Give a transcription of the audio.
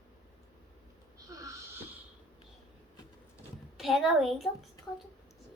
배가 왜 이렇게 커졌지?